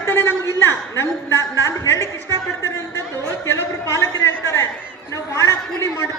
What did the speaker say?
ನಮ್ಗಿಲ್ಲ. ನಾನು ಹೇಳಲಿಕ್ಕೆ ಇಷ್ಟಪಡ್ತೇನೆ ಅಂತದ್ದು, ಕೆಲವೊಬ್ರು ಪಾಲಕರು ಹೇಳ್ತಾರೆ, ನಾವು ಬಹಳ ಕೂಲಿ.